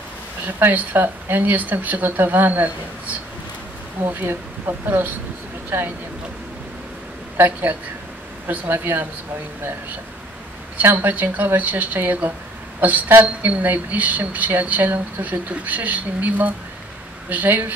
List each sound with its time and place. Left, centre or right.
0.6 s a woman's voice: right
4.0 s a woman's voice: right
7.3 s a woman's voice: right
10.8 s a woman's voice: right